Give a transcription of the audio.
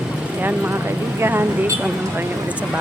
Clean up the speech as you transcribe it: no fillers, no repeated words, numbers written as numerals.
Yan mga kaibigan, dito naman kami ulit sa